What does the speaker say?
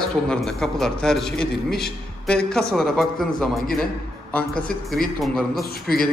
Tonlarında kapılar tercih edilmiş ve kasalara baktığınız zaman yine ankasit gri tonlarında süpürgeli.